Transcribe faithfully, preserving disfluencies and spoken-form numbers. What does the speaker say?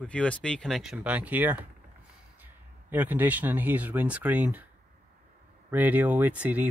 With U S B connection back here, air conditioning, heated windscreen, radio with C D.